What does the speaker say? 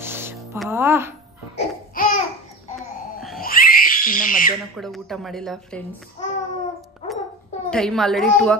ಪಾ ಇನ್ನು ಮಧ್ಯಾಹ್ನ ಕೂಡ ಊಟ ಮಾಡಿಲ್ಲ friends. Time already 2.